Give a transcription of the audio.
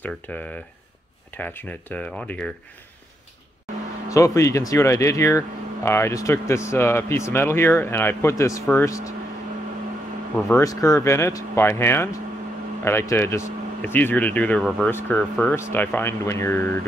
Start attaching it onto here. So hopefully you can see what I did here. I just took this piece of metal here and I put this first reverse curve in it by hand. I like to just, it's easier to do the reverse curve first, I find, when you're